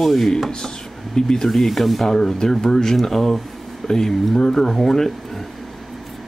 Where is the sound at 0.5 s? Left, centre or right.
Left.